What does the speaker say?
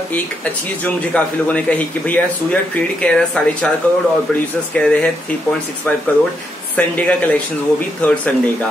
एक चीज जो मुझे काफी लोगों ने कही कि भैया सूर्या ट्रेड कह रहा है 4.5 करोड़ और प्रोड्यूसर्स कह रहे हैं 3.65 करोड़ संडे का कलेक्शन, वो भी थर्ड संडे का।